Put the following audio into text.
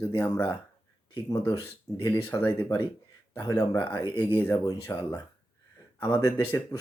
যদি আমরা ঠিকমতো ঢেলে সাজাইতে পারি, তাহলে আমরা এগিয়ে যাব ইনশাআল্লাহ। আমাদের দেশের।